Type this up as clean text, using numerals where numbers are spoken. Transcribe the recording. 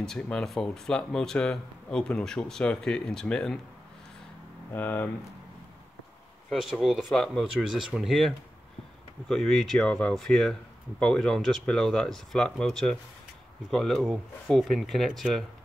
Intake manifold flap motor, open or short circuit, intermittent. First of all, the flap motor is this one here. You've got your EGR valve here, and bolted on just below that is the flap motor. You've got a little 4-pin connector.